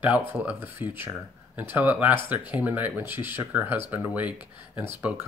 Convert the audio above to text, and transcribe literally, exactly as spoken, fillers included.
doubtful of the future, until at last there came a night when she shook her husband awake and spoke.